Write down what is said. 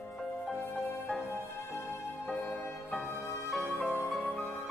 (no speech)